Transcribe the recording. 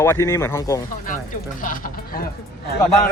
ราะว่าที่นี่เหมือนฮ่องกง กลับบ้าน。